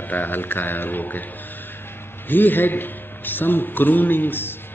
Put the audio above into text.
हल्का है और वो क्या। He had some croonings.